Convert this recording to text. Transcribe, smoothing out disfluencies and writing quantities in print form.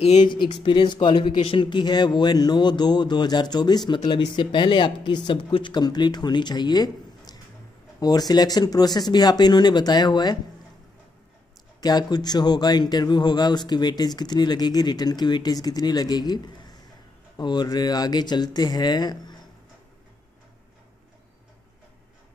As, experience, qualification की है वो है 9/2/2024, मतलब इससे पहले आपकी सब कुछ कंप्लीट होनी चाहिए। और सिलेक्शन प्रोसेस भी यहाँ पे इन्होंने बताया हुआ है, क्या कुछ होगा, इंटरव्यू होगा, उसकी वेटेज कितनी लगेगी, रिटर्न की वेटेज कितनी लगेगी। और आगे चलते हैं।